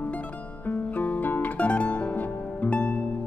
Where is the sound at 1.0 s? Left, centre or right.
Left.